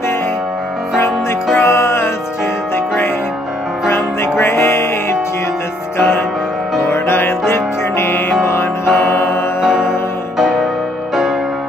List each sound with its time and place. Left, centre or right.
1.6 s music: left
3.9 s music: left
5.9 s music: left
9.0 s tick-tock: left
9.6 s music: centre